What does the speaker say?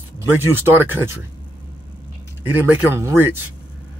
Make you start a country. He didn't make him rich.